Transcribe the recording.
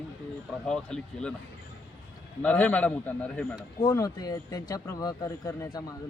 ते प्रभावाखाली केलं नाही. नरहे मॅडम होत्या, नरहे मॅडम. कोण होते त्यांच्या प्रभाकारी करण्याच्या मागील?